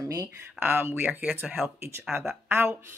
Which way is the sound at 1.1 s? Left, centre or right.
Right.